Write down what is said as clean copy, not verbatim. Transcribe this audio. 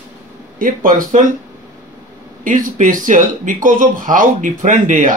A person is special because of how different they are.